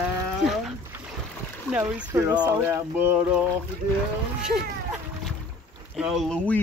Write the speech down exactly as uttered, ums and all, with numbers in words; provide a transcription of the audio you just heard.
Get No, he's from the south. all that mud off of them. Now, Louise.